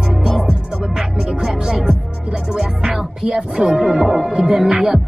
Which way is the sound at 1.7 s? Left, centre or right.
Right.